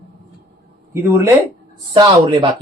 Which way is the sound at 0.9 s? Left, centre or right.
Centre.